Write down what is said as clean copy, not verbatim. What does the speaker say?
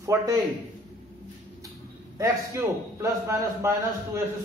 14 x cube plus minus minus 2x.